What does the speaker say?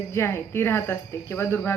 जी आहे ती राहत असते किंवा दुर्भाग्य.